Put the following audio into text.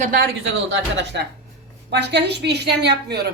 Kadar güzel oldu arkadaşlar. Başka hiçbir işlem yapmıyorum.